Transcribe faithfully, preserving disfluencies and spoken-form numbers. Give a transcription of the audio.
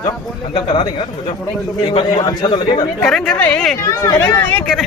जाओ अंकल करा देंगे ना तुमको, जाओ एक बार तुमको अच्छा तो लगेगा। करण करना ये करण ये करण।